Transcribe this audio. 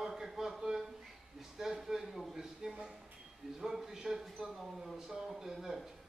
Каквато е, естествена и необяснима, извън клишетата на универсалната инерция.